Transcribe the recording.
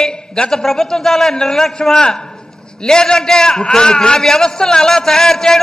గత ప్రభుత్వం చాలా నిర్లక్ష్యమా, లేదంటే ఆ వ్యవస్థలు అలా తయారు చేయడం.